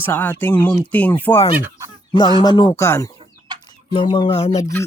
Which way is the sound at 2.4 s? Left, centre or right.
Centre.